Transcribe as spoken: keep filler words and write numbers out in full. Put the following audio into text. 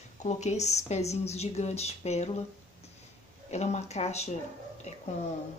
Coloquei esses pezinhos gigantes de pérola. Ela é uma caixa é, com